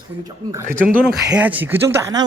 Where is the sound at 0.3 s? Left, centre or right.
Centre.